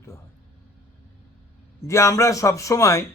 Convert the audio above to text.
হয় যে আমরা সবসময়।